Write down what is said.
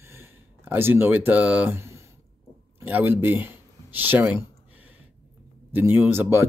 As you know it, I will be sharing the news about